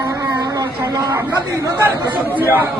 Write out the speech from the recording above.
স্বাধীনতার ঘোষক জিয়া।